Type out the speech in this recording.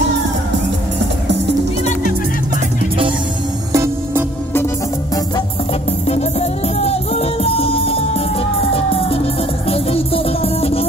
Ese grito de júbilo. Este grito para.